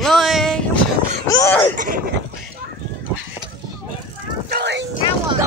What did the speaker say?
Now what?